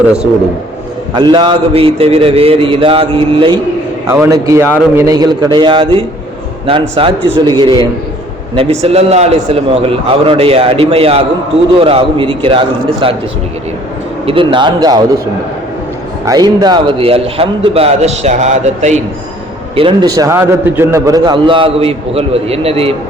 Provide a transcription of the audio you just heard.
ரசூலும். அல்லாஹுவை தவிர வேறு இலாஹ் இல்லை, அவனுக்கு யாரும் இணைகள் கிடையாது. நான் சாட்சி சொல்கிறேன், நபி ஸல்லல்லாஹு அலைஹி வஸல்லம் அவர்கள் அவனுடைய அடிமையாகவும் தூதுவராகவும் இருக்கிறார்கள் என்று சாட்சி சொல்கிறேன். இது நான்காவது சுன்னத். ஐந்தாவது அல்ஹம்து பாத ஷஹாதத்தைன், இரண்டு ஷஹாதத்து சொன்ன பிறகு அல்லாஹுவை புகழ்வது. என்னது?